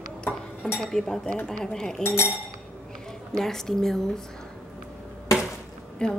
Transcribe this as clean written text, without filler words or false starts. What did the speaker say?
I'm happy about that. I haven't had any nasty meals.